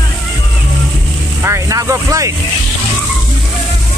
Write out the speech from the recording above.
All right, now go play.